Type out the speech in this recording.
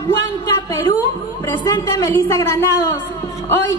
Huanca, Perú, presente Melissa Granados. Hoy.